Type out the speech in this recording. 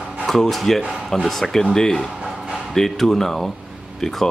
Closed yet on the second day, day two now, because